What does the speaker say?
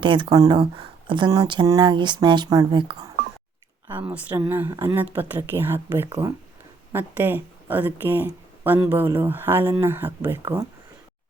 ತೆಗೆದುಕೊಂಡು ಅದನ್ನು ಚೆನ್ನಾಗಿ ಸ್ಮ್ಯಾಶ್ ಮಾಡಬೇಕು. ಆ ಮೊಸರನ್ನು ಅನ್ನದ ಪತ್ರಕ್ಕೆ ಹಾಕಬೇಕು. ಮತ್ತು ಅದಕ್ಕೆ ಒಂದು ಬೌಲು ಹಾಲನ್ನು ಹಾಕಬೇಕು.